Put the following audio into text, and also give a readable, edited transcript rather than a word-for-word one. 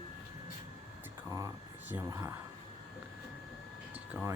ဒီကောင်က Yamaha ဒီကောင်က